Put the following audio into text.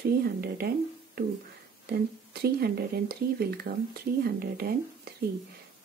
302. Then 303 will come, 303.